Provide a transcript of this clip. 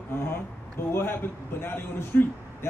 Uh-huh. But what happened? But now they on the street.